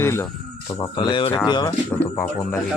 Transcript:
দিল। তো বাপনদা চা খাচ্ছিল, তো বাপনদাকে।